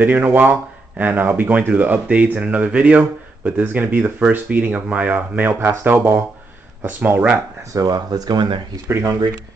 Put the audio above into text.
Video in a while, and I'll be going through the updates in another video, but this is going to be the first feeding of my male Pastelball, a small rat. So let's go in there. He's pretty hungry.